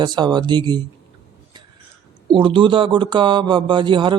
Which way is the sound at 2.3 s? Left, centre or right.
Centre.